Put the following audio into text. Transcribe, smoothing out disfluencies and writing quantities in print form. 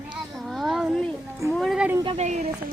ఉంది. మూడు కూడా ఇంకా పైకి.